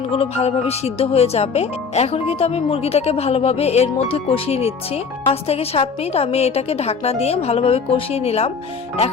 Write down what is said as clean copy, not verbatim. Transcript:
গুলো ভালোভাবে সিদ্ধ হয়ে যাবে। এখন কিন্তু আমি মুরগিটাকে ভালোভাবে এর মধ্যে কষিয়ে নিচ্ছি। 5 থেকে 7 মিনিট আমি এটাকে ঢাকনা দিয়ে ভালোভাবে কষিয়ে নিলাম।